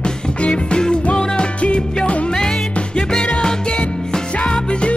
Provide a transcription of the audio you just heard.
If you wanna keep your man, you better get sharp as you.